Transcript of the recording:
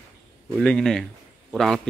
Guling ini kurang lebih.